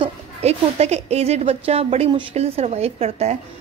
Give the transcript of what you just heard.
तो एक होता है कि एजेड बच्चा बड़ी मुश्किल से सर्वाइव करता है।